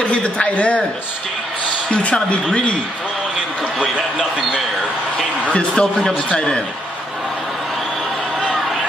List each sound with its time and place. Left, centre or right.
0.0 s speech: left
5.5 s a man's voice: left